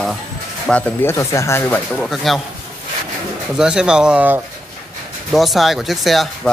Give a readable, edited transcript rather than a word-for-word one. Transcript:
3 tầng đĩa cho xe 27 tốc độ khác nhau. Bây giờ sẽ vào đo size của chiếc xe. Và.